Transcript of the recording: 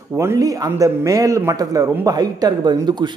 Only அந்த மேல் மட்டத்தில் ரொம்ப ஹைட்டாக இருக்குது இந்து குஷ்.